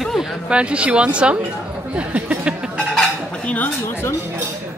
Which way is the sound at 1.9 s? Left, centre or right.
Centre.